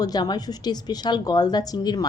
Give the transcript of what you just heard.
জামাই ষষ্ঠী স্পেশাল গলদা চিংড়ির।